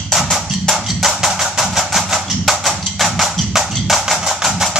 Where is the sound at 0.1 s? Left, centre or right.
Centre.